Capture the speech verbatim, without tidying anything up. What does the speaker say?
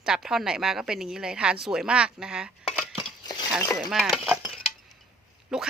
จับท่อนไหนมาก็เป็นอย่างนี้เลยฐานสวยมากนะคะ ฐานสวยมาก ลูก